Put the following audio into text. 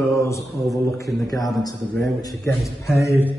Overlooking the garden to the rear, which again is paved.